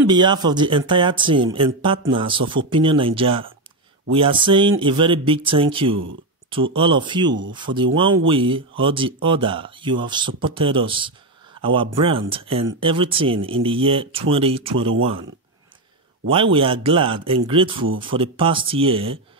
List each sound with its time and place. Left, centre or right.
0.1 s speech: centre
16.5 s speech: centre